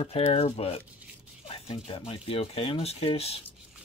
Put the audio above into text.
Repair, but I think that might be okay in this case.